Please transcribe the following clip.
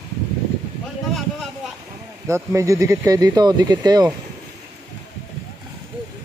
Dat medyo dikit kayo dito, dikit kayo.